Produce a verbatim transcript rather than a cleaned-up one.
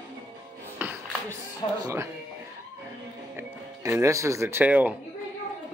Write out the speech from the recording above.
You're so rude. And this is the tail.